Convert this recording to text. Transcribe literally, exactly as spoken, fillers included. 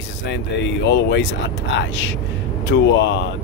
His name they always attach to uh,